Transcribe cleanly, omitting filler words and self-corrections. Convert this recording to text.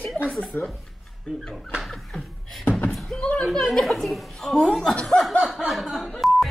찍고 있었어요? 그러니까. 먹으러 거였는데 갑자기. 어?